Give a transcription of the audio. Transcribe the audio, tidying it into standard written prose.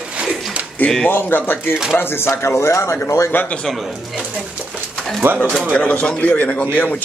Y Monga está aquí. Francis, sácalo de Ana, que no venga. ¿Cuántos son los de Ana? ¿Cuántos son? Creo que son 10, vienen con 10 muchachos.